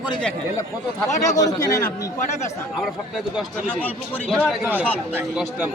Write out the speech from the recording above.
করে দেখেন। কত কয়টা গরু কেনেন আপনি? কয়টা বেচেন? আমরা সপ্তাহে তো 10টা বেশি। আমরা গল্প করি 10টা কিনি। সপ্তাহে। 10টা।